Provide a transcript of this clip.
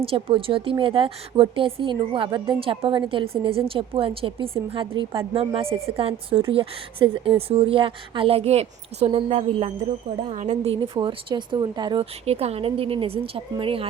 చెప్పు, జ్యోతి మీద ఒట్టేసి నువ్వు అబద్ధం చెప్పవని తెలుసు, నిజం చెప్పు అని చెప్పి సింహాద్రి, పద్మమ్మ, శశికాంత్, సూర్య అలాగే సునంద వీళ్ళందరూ కూడా ఆనందిని ఫోర్స్ చేస్తూ ఉంటారు. ఇక ఆనందిని నిజం చెప్పమని.